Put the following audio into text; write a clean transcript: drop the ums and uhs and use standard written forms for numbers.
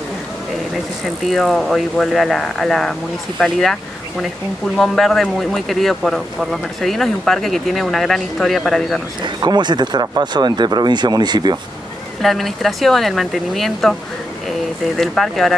En ese sentido, hoy vuelve a la municipalidad un pulmón verde muy, muy querido por los mercedinos y un parque que tiene una gran historia para Villa Mercedes. ¿Cómo es este traspaso entre provincia y municipio? La administración, el mantenimiento del parque ahora